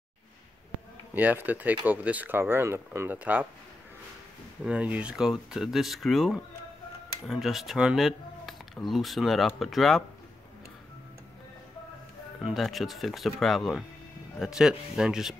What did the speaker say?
You have to take off this cover on the top, and then you just go to this screw and just turn it, loosen it up a drop, and that should fix the problem. That's it. Then just